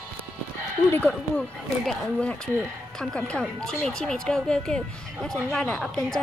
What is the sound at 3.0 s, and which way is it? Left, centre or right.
Speech, centre.